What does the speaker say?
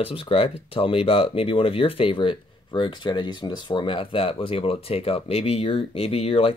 Subscribe. Tell me about maybe one of your favorite rogue strategies from this format that was able to take up. Maybe you're like